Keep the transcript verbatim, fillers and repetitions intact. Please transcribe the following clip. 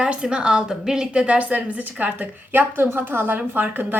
Dersimi aldım. Birlikte derslerimizi çıkarttık. Yaptığım hataların farkındayım.